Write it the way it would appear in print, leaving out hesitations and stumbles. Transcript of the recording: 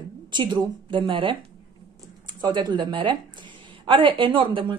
Cidru de mere sau oțetul de mere. Are enorm de mult.